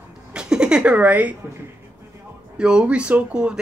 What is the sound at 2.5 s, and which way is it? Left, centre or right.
Speech, centre.